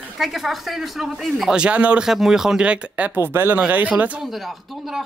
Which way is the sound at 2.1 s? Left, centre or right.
Centre.